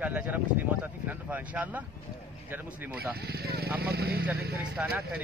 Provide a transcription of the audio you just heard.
Inshallah jara musliimotaatiif nan dhufa inshallah jara musliimotaa. Amma kuni jarri kiristaanaa kan.